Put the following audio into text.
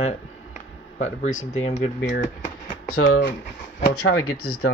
About to brew some damn good beer. So I'll try to get this done.